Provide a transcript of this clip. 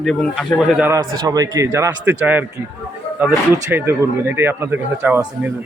এবং আশেপাশে যারা আছে সবাইকে, যারা আসতে চায় আর কি, তাদেরকে উৎসাহিত করবেন, এটাই আপনাদের কাছে চাওয়া আছে।